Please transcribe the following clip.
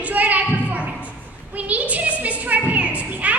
Enjoyed our performance. We need to dismiss to our parents. We ask.